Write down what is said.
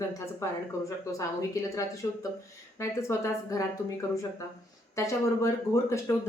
ग्रंथाचं पारायण करू शकतो. सामूहिक केलं तर अतिशय उत्तम, नाहीतर स्वतःच घरात तुम्ही करू शकता. त्याच्याबरोबर घोर कष्टोद्धार.